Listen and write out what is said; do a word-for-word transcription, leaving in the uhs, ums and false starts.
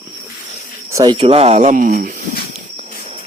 ไซจุล่าล่ำ